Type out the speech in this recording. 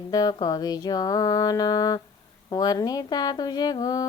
कविजन वर्णिता तुझे.